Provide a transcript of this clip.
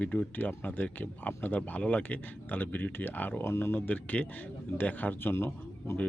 ভিডিওটি আপনাদের ভালো লাগে তাহলে ভিডিওটি আরও অন্যান্যদেরকে দেখার জন্য।